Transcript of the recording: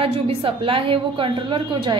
जो भी सप्लाई है वो कंट्रोलर को जाए।